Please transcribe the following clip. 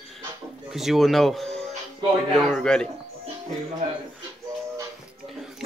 Because you will know. You don't regret it.